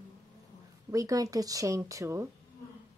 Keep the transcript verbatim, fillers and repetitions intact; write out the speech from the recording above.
We're going to chain two.